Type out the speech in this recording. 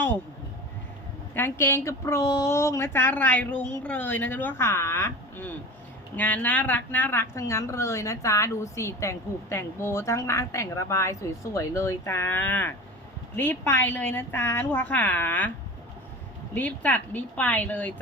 กางเกงกระโปรงนะจ๊ะลายรุ้งเลยนะจ๊ะลูกขา งานน่ารักน่ารักทั้งนั้นเลยนะจ๊ะดูสิแต่งผูกแต่งโบทั้งล่างแต่งระบายสวยๆเลยจ้า รีบไปเลยนะจ๊ะลูกค้าขา รีบจัดรีบไปเลย